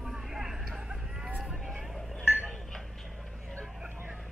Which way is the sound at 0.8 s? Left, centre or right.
Centre.